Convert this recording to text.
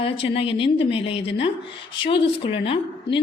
ಚೆನ್ನಾಗಿ ನೆಂದ ಮೇಲೆ ಇದನ್ನು ಶೋಧಿಸ್ಕೊಳ್ಳೋಣ.